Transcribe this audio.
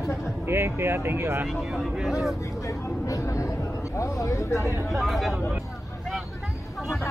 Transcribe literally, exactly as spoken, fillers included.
Sige, kuya, thank you ah.